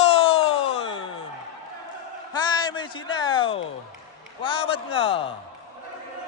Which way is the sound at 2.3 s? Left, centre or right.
Centre.